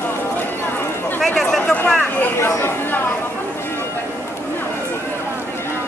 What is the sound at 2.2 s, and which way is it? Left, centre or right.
Chatter, left.